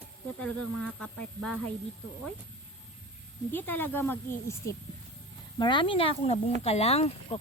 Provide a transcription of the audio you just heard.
Ito talagang mga kapitbahay dito, oy. Hindi talaga mag-iisip. Marami na akong nabungkalang.